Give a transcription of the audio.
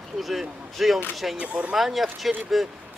Którzy żyją dzisiaj nieformalnie, a chcieliby